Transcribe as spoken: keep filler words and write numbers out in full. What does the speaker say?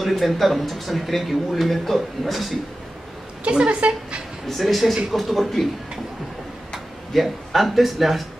Lo inventaron, muchas personas creen que Google lo inventó, y no es así. ¿Qué es C P C? El C P C es el costo por clic. ¿Ya? Antes las